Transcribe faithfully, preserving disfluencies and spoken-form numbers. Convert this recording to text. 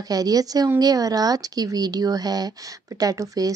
खैरियत से होंगे। और आज की वीडियो है पोटैटो फेस।